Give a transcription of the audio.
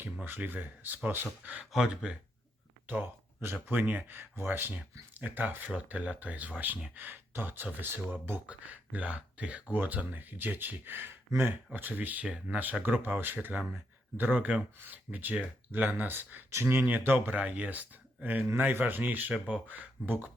Możliwy sposób, choćby to, że płynie właśnie ta flotyla, to jest właśnie to, co wysyła Bóg dla tych głodzonych dzieci. My, oczywiście, nasza grupa Oświetlamy Drogę, gdzie dla nas czynienie dobra jest najważniejsze, bo Bóg